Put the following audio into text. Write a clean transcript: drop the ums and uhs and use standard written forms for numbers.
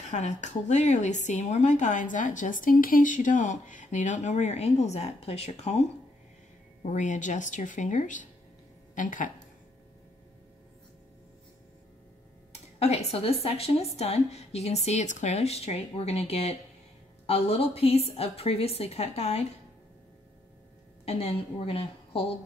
Kind of clearly see where my guide's at, just in case you don't, and you don't know where your angle's at. Place your comb, readjust your fingers, and cut. Okay, so this section is done. You can see it's clearly straight. We're gonna get a little piece of previously cut guide, and then we're gonna hold